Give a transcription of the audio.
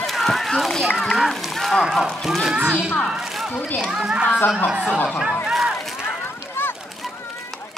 9.05， 2号9.01， 7号9.08， 3号、4号上场。